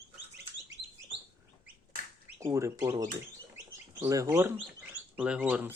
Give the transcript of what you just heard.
Кури породи Легорн. Легорн.